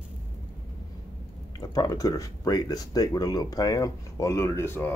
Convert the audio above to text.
I probably could have sprayed the steak with a little Pam or a little of this